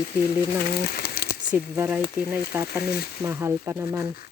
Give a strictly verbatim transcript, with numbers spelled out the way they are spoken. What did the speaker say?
Pili ng seed variety na itatanim, mahal pa naman.